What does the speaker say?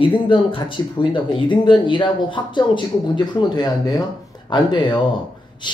이등변 같이 보인다고 그냥 이등변이라고 확정 짓고 문제 풀면 돼요, 안 돼요? 안 돼요.